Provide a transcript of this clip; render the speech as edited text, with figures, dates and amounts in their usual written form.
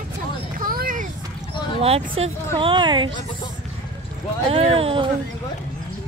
Cars. Lots of cars. Oh.